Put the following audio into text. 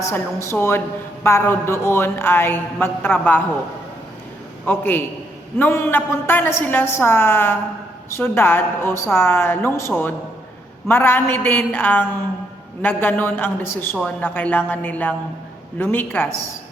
Sa lungsod para doon ay magtrabaho. Okay. Nung napunta na sila sa syudad o sa lungsod, marami din ang nagganon ang desisyon na kailangan nilang lumikas.